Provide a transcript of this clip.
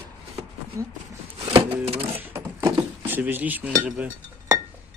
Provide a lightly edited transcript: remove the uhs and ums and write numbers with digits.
Przywieźliśmy, żeby.